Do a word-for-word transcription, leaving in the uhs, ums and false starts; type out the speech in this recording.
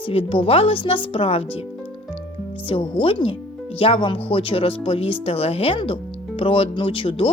Відбувалось насправді. Сьогодні я вам хочу розповісти легенду про одну чудову.